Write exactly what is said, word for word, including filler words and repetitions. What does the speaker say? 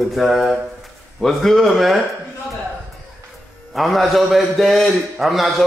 Time. What's good, man? You know better. I'm not your baby daddy. I'm not your.